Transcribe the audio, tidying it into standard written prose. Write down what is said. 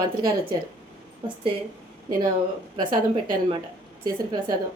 పంతులు గారు వచ్చారు. వస్తే నేను ప్రసాదం పెట్టానమాట. చేసిన ప్రసాదం.